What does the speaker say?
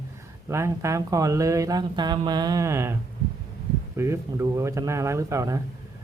ล่างตามก่อนเลยล่างตามมา ปึ๊บมาดูว่าจะน่ารักหรือเปล่านะ